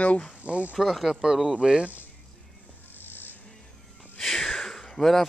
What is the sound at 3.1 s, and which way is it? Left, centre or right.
Music, left.